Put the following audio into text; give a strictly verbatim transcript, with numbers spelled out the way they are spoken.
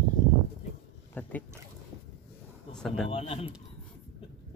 Petik sedang.